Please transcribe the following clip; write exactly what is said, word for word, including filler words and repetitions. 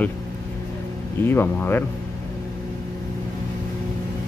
Y vamos a ver.